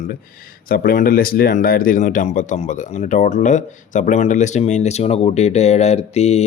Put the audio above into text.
Supplementary ലിസ്റ്റിൽ 2259. അങ്ങനെ total supplementary ലിസ്റ്റും മെയിൻ ലിസ്റ്റും കൂടെ കൂട്ടിയിട്ട് 7000.